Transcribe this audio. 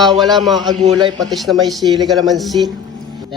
Wala mga kagulay, patis na may sili, kalamansi.